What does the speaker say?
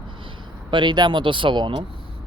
Перейдемо до салону.